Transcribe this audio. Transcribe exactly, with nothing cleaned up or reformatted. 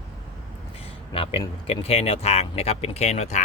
นะเป็นเป็นแค่แนวทางนะครับเป็นแค่แนวทาง